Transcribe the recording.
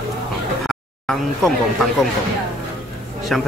芳公公，芳公公，双。